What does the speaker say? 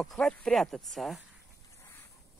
Хватит прятаться, а.